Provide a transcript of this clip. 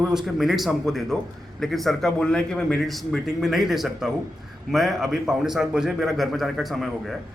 हुए उसके मिनट्स हमको दे दो। लेकिन सर का बोलना है कि मैं मिनट्स मीटिंग में नहीं दे सकता हूँ, मैं अभी 6:45 बजे मेरा घर में जाने का समय हो गया है।